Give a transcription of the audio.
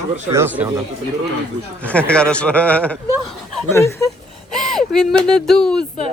Я заснял, да. Хорошо. Він мене дуса.